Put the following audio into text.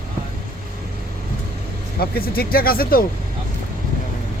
সব কিছু ঠিকঠাক আছে তো?